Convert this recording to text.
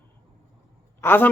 ആ.